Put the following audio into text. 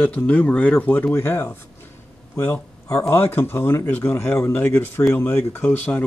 At the numerator, what do we have? Well, our I component is going to have a negative 3 omega cosine.